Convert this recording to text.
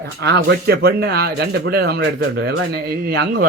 ആ കൊച്ചു പെണ്ണ്, ആ രണ്ട് പിള്ളേർ നമ്മളെടുത്തുണ്ട്. എല്ലാം ഇനി അങ്ങ്.